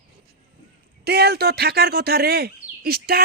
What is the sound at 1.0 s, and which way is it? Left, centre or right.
Speech, right.